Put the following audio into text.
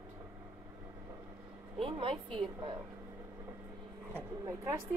En my vuurpyl. En my trusty